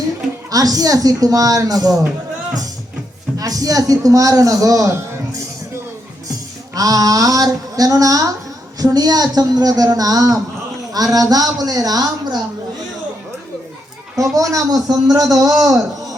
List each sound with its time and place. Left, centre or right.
0.5 s a man's voice: right
3.3 s a man's voice: right
6.7 s a man's voice: right
14.3 s a man's voice: right